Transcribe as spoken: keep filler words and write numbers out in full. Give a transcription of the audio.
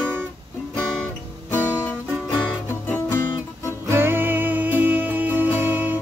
Great.